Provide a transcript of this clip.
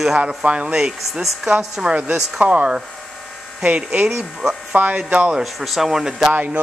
How to find leaks. This customer of this car paid $85 for someone to diagnose.